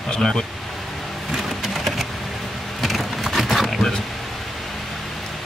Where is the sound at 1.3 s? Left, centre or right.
Centre.